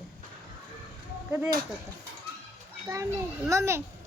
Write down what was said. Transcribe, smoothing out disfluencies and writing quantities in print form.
कधी येत होता? काय माहिती मम्मी.